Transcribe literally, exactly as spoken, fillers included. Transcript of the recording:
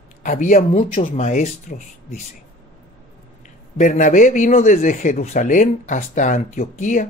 Había muchos maestros, dice. Bernabé vino desde Jerusalén hasta Antioquía.